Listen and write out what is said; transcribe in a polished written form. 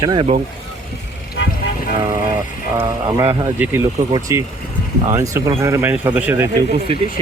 না। এবং আমরা যেটি লক্ষ্য করছি, আইন শৃঙ্খলা বাহিনীর সদস্যদের যে উপস্থিতি।